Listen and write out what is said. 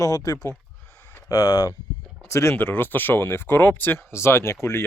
Типу. Циліндр розташований в коробці, задня колія.